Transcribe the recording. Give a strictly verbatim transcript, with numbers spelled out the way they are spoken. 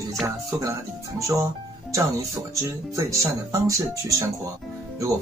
学家苏格拉底曾说：“照你所知最善的方式去生活。如果。”